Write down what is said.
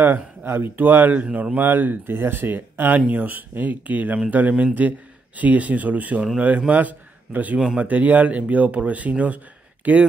Habitual, normal, desde hace años, que lamentablemente sigue sin solución. Una vez más, recibimos material enviado por vecinos que